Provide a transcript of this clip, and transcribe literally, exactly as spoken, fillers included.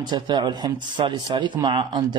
تفاعل حمض الساليساليك مع.